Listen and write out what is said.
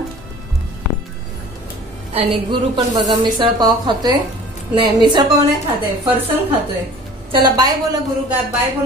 आणि गुरु पण बघा मिसळ पाव खातोय. नाही, मिसळ पाव नाही खातोय, फरसण खातोय. चला बाय बोला गुरु, बाय बोला.